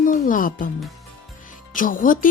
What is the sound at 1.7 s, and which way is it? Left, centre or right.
Speech, left.